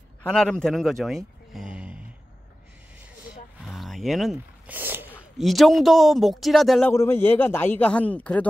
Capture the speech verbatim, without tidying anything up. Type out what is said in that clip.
한아름 되는 거죠. 예. 아, 얘는 이 정도 목질화 되려고 그러면 얘가 나이가 한 그래도.